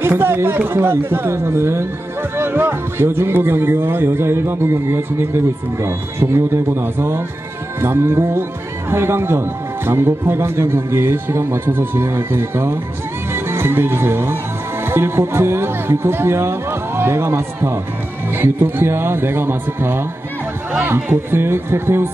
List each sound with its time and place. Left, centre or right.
0.0 s speech: right